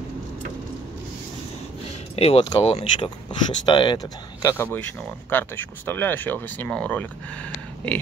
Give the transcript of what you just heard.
И вот колоночка шестая, этот, как обычно, вон, карточку вставляешь, я уже снимал ролик. И